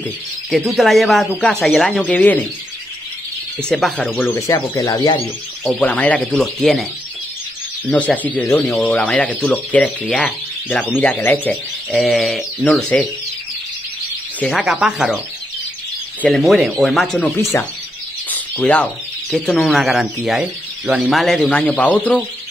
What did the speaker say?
Que tú te la llevas a tu casa y el año que viene, ese pájaro, por lo que sea, porque el aviario, o por la manera que tú los tienes, no sea sitio idóneo, o la manera que tú los quieres criar, de la comida que le eches, no lo sé. Se saca pájaros, se le mueren, o el macho no pisa. Cuidado, que esto no es una garantía, ¿eh? Los animales de un año para otro.